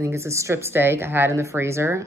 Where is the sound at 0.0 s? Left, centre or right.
Centre.